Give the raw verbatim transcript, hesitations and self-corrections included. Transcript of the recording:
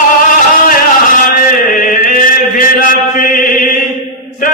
आया। घेरा।